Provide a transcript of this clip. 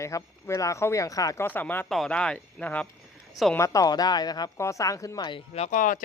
ครับ เวลาข้อเหวี่ยงขาดก็สามารถต่อได้นะครับ ส่งมาต่อได้นะครับ ก็สร้างขึ้นใหม่ แล้วก็